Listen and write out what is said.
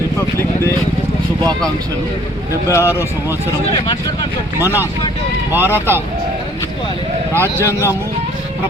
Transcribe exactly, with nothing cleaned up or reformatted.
Republic day శుభాకాంక్షలు. డెబ్బై ఆరో సంవత్సరం మన భారత రాజ్యాంగము.